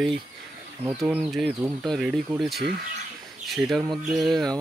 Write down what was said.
এই নতুন যে রুমটা রেডি করেছি সেটার মধ্যে।